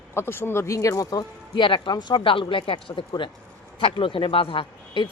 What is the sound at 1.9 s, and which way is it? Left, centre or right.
Speech, left.